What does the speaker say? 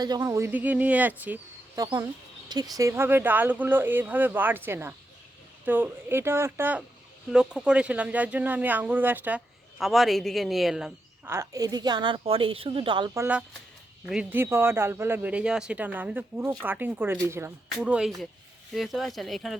যখন ওই দিকে নিয়ে যাচ্ছি তখন ঠিক সেইভাবে ডালগুলো এইভাবে বাড়ছে না। তো এটাও একটা লক্ষ্য করেছিলাম, যার জন্য আমি আঙুর গাছটা আবার এইদিকে নিয়ে এলাম। আর এদিকে আনার পরেই শুধু ডালপালা বৃদ্ধি পাওয়া, ডালপালা বেড়ে যাওয়া সেটা না, আমি তো পুরো কাটিং করে দিয়েছিলাম পুরো। এই যে দেখতে পাচ্ছেন এখানে।